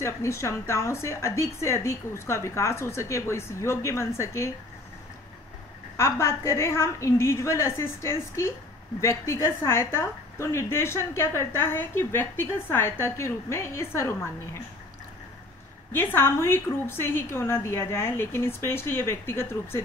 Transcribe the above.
अपनी क्षमताओं से अधिक से अधिक उसका विकास हो सके, वो इस योग्य बन सके। अब बात कर रहे हैं हम इंडिविजुअल असिस्टेंस की, व्यक्तिगत सहायता। तो निर्देशन क्या करता है कि व्यक्तिगत सहायता के रूप में ये सर्वमान्य है। ये सामूहिक रूप से ही क्यों ना दिया जाए, लेकिन स्पेशली ये व्यक्तिगत रूप से।